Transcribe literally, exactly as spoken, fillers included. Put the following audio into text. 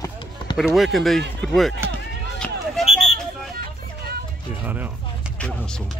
Way to work, Indy. Good work. Yeah, hard out. Great hustle.